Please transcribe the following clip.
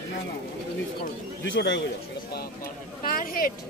200 টাকা করে। Per head.